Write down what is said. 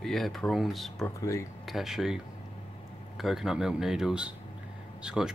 But yeah, prawns, broccoli, cashew, coconut milk noodles, Scotch.